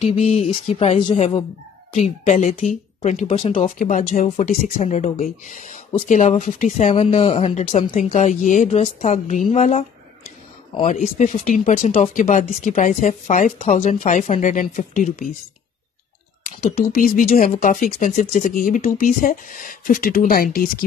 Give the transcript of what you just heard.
भी इसकी प्राइस जो है वो पहले थी, 20% ऑफ के बाद जो है वो 4600 हो गई। उसके अलावा 5700 समथिंग का ये ड्रेस था ग्रीन वाला, और इस पे 15% ऑफ के बाद इसकी प्राइस है 5550 रुपीज़। तो टू पीस भी जो है वो काफ़ी एक्सपेंसिव, जैसे कि ये भी टू पीस है, 5290 इसकी।